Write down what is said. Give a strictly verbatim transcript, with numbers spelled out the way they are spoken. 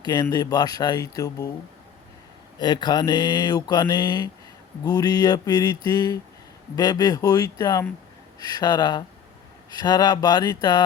কেঁদে ভাসাইত বউ। এখানে ওখানে ঘুরিয়া ফিরিতে ভেবে হইতাম সারা, সারা বাড়ি।